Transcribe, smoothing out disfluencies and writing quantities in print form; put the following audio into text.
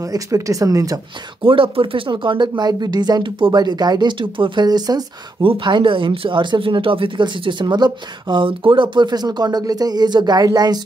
Expectation दिन्छ। Code of professional conduct might be design to provide guidance to professions who find herself in a tough ethical situation. मतलब code of professional कन्डक्टले चाहिँ as a guidelines.